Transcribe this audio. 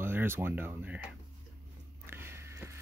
There's one down there.